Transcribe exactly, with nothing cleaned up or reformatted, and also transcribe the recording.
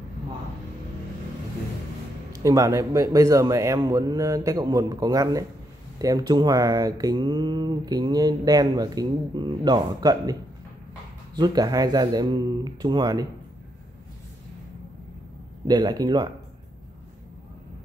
Anh bảo này, bây giờ mà em muốn test cộng một có ngăn đấy thì em trung hòa kính kính đen và kính đỏ cận đi, rút cả hai ra rồi em trung hòa đi, để lại kính loạn.